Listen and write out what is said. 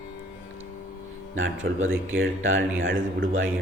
நான் சொல்வதை கேட்டால் நீ அழுது விடுவாய்.